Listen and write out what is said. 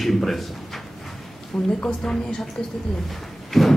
Și în presă. Unde costă 1700 de lei.